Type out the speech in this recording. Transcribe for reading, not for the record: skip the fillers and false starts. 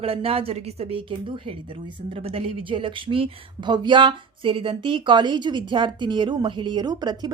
ಜರುಗಿಸಬೇಕೆಂದು ಹೇಳಿದರು. ಈ ಸಂದರ್ಭದಲ್ಲಿ ವಿಜಯಲಕ್ಷ್ಮಿ, ಭವ್ಯ ಸೇರಿದಂತೆ ಕಾಲೇಜು ವಿದ್ಯಾರ್ಥಿನಿಯರು, ಮಹಿಳೆಯರು ಪ್ರತಿಭಟನೆ.